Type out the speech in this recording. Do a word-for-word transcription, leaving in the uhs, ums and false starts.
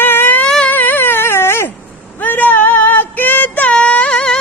Bırak.